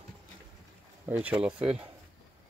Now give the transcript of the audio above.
Aici la fel.